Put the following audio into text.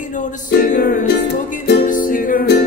On a cigarette, smoking on a cigarette.